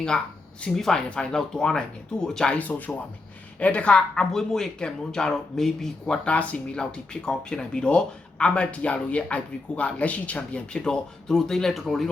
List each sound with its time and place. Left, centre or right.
0.7 s speech: centre
1.1 s speech: centre
2.6 s speech: left; by 6.1 s centre
6.2 s speech: left; by 12.0 s centre